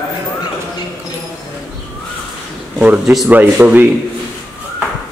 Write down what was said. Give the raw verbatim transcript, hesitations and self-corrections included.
और जिस भाई को भी।